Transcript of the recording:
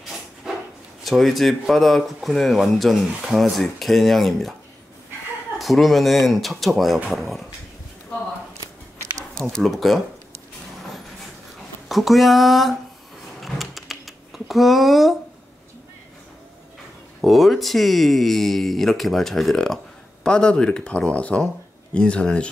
저희 집 빠다 쿠쿠는 완전 강아지 개냥입니다. 부르면은 척척 와요, 바로바로. 한번 불러볼까요? 쿠쿠야, 쿠쿠, 옳지. 이렇게 말 잘 들어요. 빠다도 이렇게 바로 와서 인사를 해주죠.